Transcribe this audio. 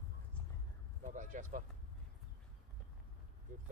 Love that, Jasper. Good.